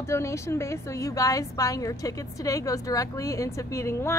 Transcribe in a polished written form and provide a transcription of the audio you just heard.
Donation based, so you guys buying your tickets today goes directly into feeding lions.